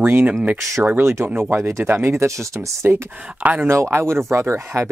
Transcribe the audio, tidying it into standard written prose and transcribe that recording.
Green mixture. I really don't know why they did that. Maybe that's just a mistake. I don't know. I would have rather had